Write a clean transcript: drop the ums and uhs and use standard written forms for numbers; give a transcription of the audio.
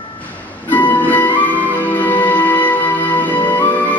(no speech)